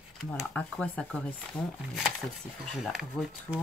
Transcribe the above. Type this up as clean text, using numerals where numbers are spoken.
Voilà, à quoi ça correspond. Celle-ci, il faut que je la retourne.